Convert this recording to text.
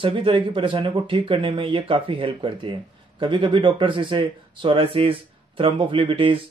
सभी तरह की परेशानियों को ठीक करने में ये काफी हेल्प करती है। कभी कभी डॉक्टर्स इसे सोराइसिस, थ्रोम्बोफ्लेबिटिस,